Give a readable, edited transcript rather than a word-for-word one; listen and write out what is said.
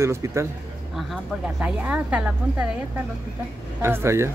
Del hospital. Ajá, porque hasta allá, hasta la punta de allá está el hospital. Hasta allá.